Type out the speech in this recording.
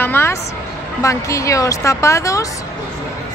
Más banquillos tapados.